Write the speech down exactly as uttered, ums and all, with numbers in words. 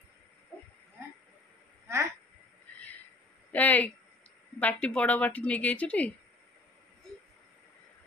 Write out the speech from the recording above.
ଏଇ ବାଟି, ବଡ଼ ବାଟି ନେଇକି ଯାଇଛୁ ଟି?